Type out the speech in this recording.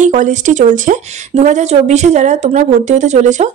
এই কলেজটি চলছে। 2024-এ যারা তোমরা ভর্তি হতে চলেছো।